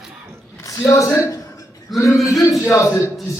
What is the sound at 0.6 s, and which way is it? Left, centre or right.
Speech, left.